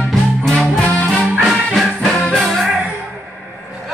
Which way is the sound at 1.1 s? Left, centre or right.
Centre.